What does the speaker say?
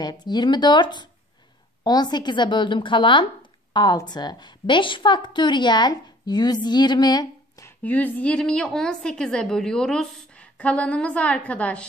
Evet, 24. 18'e böldüm, kalan 6. 5 faktöriyel 120. 120'yi 18'e bölüyoruz. Kalanımız arkadaşlar.